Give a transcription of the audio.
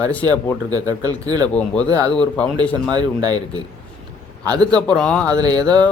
வரிசையாக போட்டிருக்க கற்கள் கீழே போகும்போது அது ஒரு ஃபவுண்டேஷன் மாதிரி உண்டாயிருக்கு. அதுக்கப்புறம் அதில் ஏதோ